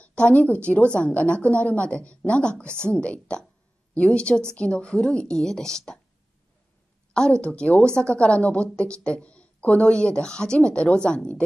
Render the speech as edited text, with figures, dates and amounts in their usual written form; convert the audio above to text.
谷口露山が亡くなるまで長く住んでいた由緒付きの古い家でした。ある時大阪から登ってきて、この家で初めて露山に出